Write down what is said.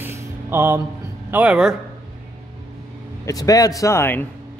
However, it's a bad sign.